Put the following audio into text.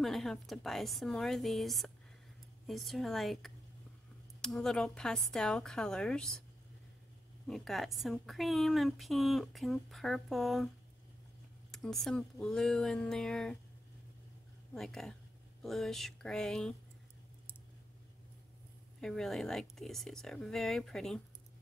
I'm gonna have to buy some more of these. These are like little pastel colors. You've got some cream and pink and purple and some blue in there, like a bluish gray. I really like these. These are very pretty.